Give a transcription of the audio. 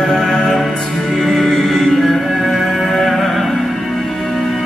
Empty air.